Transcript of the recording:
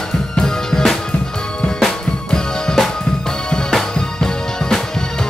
(no speech)